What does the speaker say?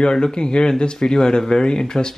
We are looking here in this video at a very interesting